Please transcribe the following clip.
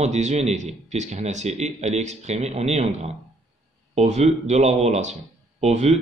Des unités, puisque هنا CI elle est exprimée en ionogramme au vu de la relation, au vu.